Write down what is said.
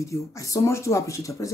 Video. I so much do appreciate your presence.